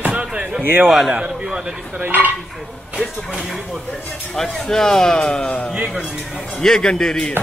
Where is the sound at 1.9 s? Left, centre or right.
Right.